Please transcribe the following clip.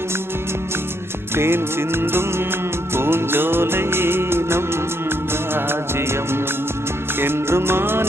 தேன் சிந்தும் பூஞ்சோலை நம் ராஜ்யம் என்று.